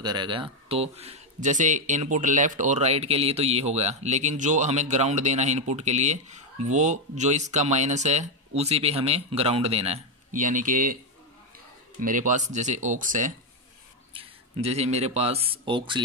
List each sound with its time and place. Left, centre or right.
0.0 s a man's voice: centre
12.0 s a man's voice: right